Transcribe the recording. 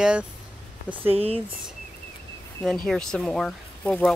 The seeds. And then here's some more. We'll roll.